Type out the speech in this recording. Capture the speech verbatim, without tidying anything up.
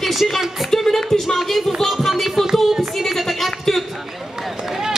Réfléchir un petit deux minutes, puis je m'en viens vous voir prendre des photos, puis signer des autographes, puis tout.